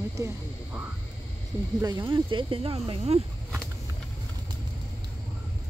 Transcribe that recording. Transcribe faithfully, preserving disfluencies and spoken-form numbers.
Lời giống là chế chế ra mình á.